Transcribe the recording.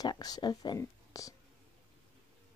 Tax event.